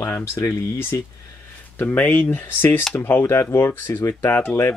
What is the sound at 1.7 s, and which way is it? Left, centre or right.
Speech, left.